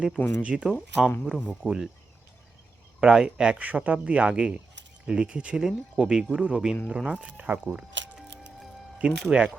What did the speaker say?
পুঞ্জিত আম্রমুকুল। প্রায় এক শতাব্দী আগে লিখেছিলেন কবিগুরু রবীন্দ্রনাথ ঠাকুর। কিন্তু এখন।